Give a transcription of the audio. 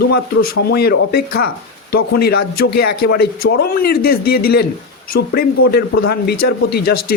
শুধুমাত্র সময়ের অপেক্ষা। তখনই রাজ্যকে একেবারে চরম নির্দেশ দিয়ে দিলেন সুপ্রিম কোর্টের প্রধান বিচারপতি জাস্টিস।